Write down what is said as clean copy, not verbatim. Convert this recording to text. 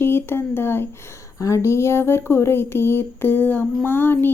தந்தாய். அடியவர் குறை தீர்த்து அம்மா நீ.